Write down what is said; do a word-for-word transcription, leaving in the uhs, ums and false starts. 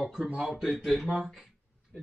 København, det er Danmark.